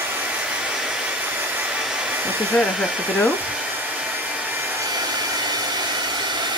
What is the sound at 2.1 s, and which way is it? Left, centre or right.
Hair dryer, right.